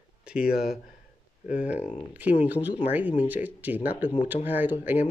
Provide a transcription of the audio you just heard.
Thì khi mình không rút máy thì mình sẽ chỉ nắp được một trong hai thôi anh em.